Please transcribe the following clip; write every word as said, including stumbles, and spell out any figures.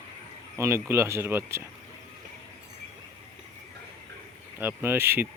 অনেকগুলো হাঁসের বাচ্চা। আপনারা শীত।